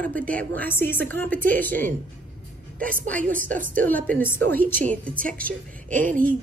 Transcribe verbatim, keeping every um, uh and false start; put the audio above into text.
But that one, I see it's a competition. That's why your stuff's still up in the store. He changed the texture and he